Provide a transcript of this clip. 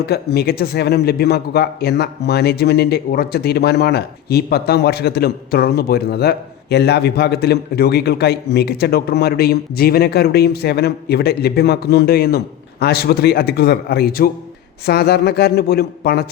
മികച്ച സേവനം ലഭ്യമാക്കുക എന്ന മാനേജ്മെന്റിന്റെ ഉറച്ച തീരുമാനമാണ് ഈ 10-ാം വാർഷികത്തിലും തുടർന്നു പോരുന്നത്. എല്ലാ വിഭാഗത്തിലും രോഗികൾക്കായി മികച്ച ഡോക്ടർമാരുടെയും ജീവനക്കാരുടെയും സേവനം ഇവിടെ ലഭ്യമാക്കുന്നുണ്ട് എന്നും ആശുപത്രി അധികൃതർ അറിയിച്ചു. സാധാരണക്കാരന് പോലും പണ